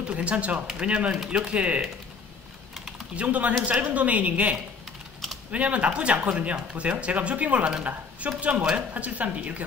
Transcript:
이것도 괜찮죠. 왜냐면 이렇게 이 정도만 해도 짧은 도메인인 게, 왜냐면 나쁘지 않거든요. 보세요. 제가 쇼핑몰 만든다. shop. 뭐예요? 473b 이렇게.